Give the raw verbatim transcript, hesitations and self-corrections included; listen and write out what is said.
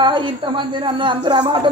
ఇంతమంది నన్ను అందరూ ఆ మాట.